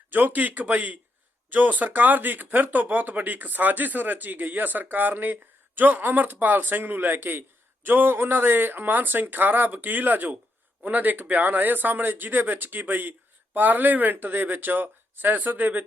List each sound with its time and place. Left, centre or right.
0.1 s speech: right